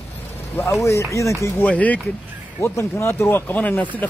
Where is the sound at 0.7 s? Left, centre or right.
Left.